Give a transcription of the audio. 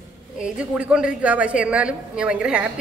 Age കൂടിക്കൊണ്ടിരിക്കുക, പക്ഷെ എന്നാലും ഞാൻ ഭയങ്കര ഹാപ്പി.